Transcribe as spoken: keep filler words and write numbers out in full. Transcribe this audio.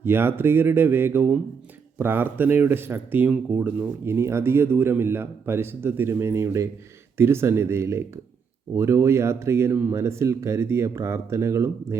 യാത്രികരുടെ വേഗവും പ്രാർത്ഥനയുടെ ശക്തിയും കൂടുന്നു. ഇനി അധിക ദൂരമില്ല പരിശുദ്ധ തിരുമേനിയുടെ തിരുസന്നിധിയിലേക്ക്. ഓരോ യാത്രികനും മനസ്സിൽ കരുതിയ പ്രാർത്ഥനകളും.